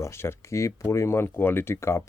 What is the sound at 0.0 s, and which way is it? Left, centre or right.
Speech, left.